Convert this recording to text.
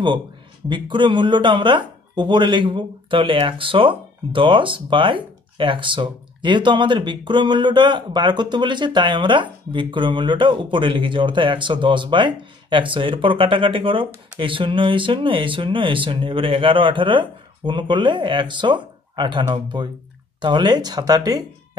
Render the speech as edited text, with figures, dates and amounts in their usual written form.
বিক্রয় মূল্যটা আমরা উপরে লিখব, তাহলে 110 বাই 100। যেহেতু আমাদের বিক্রয় মূল্যটা বার করতে বলেছে, তাই আমরা বিক্রয় মূল্যটা উপরে লিখেছি, অর্থাৎ 110 বাই 100। এরপর কাটাকাটি করো, এই শূন্য, এই শূন্য, এই শূন্য, এই শূন্য। এবারে 11 18 গুণ করলে 198। তাহলে ছাতাটি